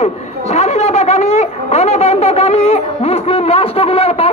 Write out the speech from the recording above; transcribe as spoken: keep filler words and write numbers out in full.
স্বাধীনতাকামী, গণতন্ত্রকামী মুসলিম রাষ্ট্রগুলোর।